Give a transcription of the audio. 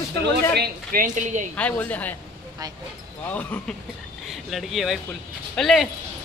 तो बोल दे। ट्रेन चली जाएगी। हाय बोल दे, हाय। हाय। वाह लड़की है भाई फुल। अले।